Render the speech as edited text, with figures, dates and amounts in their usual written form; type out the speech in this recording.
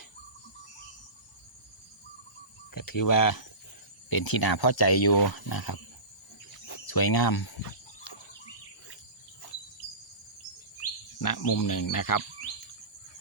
ก็ถือว่า เป็นที่น่าพอใจอยู่นะครับ สวยงามณมุมหนึ่งนะครับ